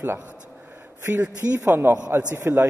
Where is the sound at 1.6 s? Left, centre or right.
Right.